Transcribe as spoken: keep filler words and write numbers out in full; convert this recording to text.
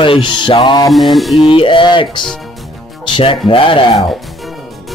Shaman E X. Check that out.